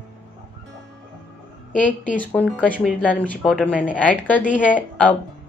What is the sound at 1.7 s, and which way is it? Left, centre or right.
Speech, left.